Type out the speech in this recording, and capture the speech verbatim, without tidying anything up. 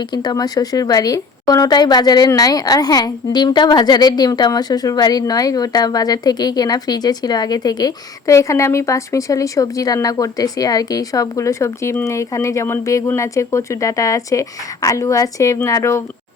কিন্তু আমার শ্বশুর বাড়ির, কোনোটাই বাজারের নয়। আর হ্যাঁ, ডিমটা বাজারের, ডিমটা আমার শ্বশুর বাড়ির নয়, ওটা বাজার থেকেই কেনা, ফ্রিজে ছিল আগে থেকেই। তো এখানে আমি পাঁচমিশালি সবজি রান্না করতেছি আর কি। সবগুলো সবজি এখানে যেমন বেগুন আছে, কচু ডাঁটা আছে, আলু আছে, আরও।